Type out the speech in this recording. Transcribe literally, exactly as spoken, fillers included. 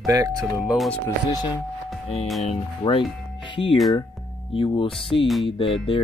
Back to the lowest position, and right here you will see that there